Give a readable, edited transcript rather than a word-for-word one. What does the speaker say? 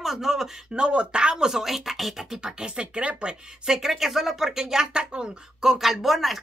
No votamos, o esta tipa que se cree, pues, se cree que solo porque ya está con Calbona.